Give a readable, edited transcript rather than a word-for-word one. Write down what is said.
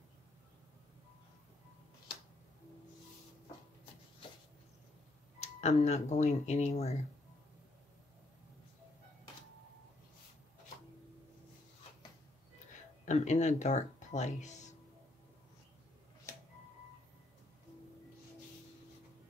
I'm not going anywhere. I'm in a dark place.